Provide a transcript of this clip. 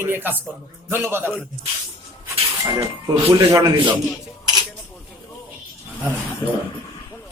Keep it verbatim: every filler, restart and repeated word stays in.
নিয়ে কাজ করব। ধন্যবাদ আপনাকে। আচ্ছা, ফুলটা ঝর্ণা দিয়ে দাও।